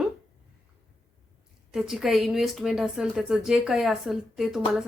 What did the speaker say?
त्याची काही इन्व्हेस्टमेंट असेल, त्याचं जे काही असेल ते तुम्हाला.